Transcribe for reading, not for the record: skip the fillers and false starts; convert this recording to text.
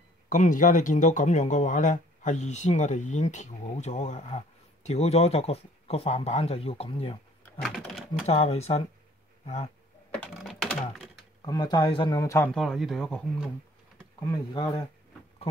咁而家你見到咁樣嘅話咧，係預先我哋已經調好咗嘅啊，調好咗就個飯板就要咁樣啊，咁揸起身啊啊，咁啊揸起身咁差唔多啦。呢度有一個空窿，咁啊而家咧。